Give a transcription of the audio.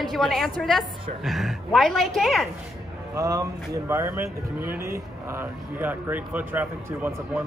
Do you want to answer this? Sure. Why Lake Ann? The environment, the community. We got great foot traffic too. Once a warm